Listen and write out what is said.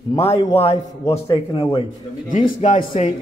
My wife was taken away. This guy say.